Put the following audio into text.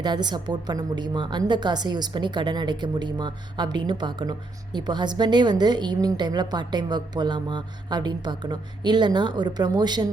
ஏதாவது சப்போர்ட் பண்ண முடியுமா, அந்த காசை யூஸ் பண்ணி கடன் அடைக்க முடியுமா அப்படின்னு பார்க்கணும். இப்போ ஹஸ்பண்டே வந்து ஈவினிங் டைமில் part time work போகலாமா அப்படின்னு பார்க்கணும். இல்லைன்னா ஒரு ப்ரமோஷன்.